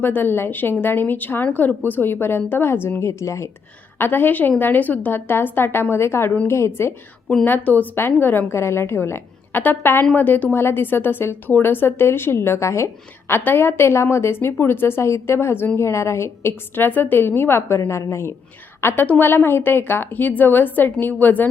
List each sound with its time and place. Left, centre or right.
0.0 s speech: left
3.0 s speech: left
3.9 s a woman's voice: left
7.4 s speech: left
8.5 s a woman's voice: left
18.8 s a woman's voice: left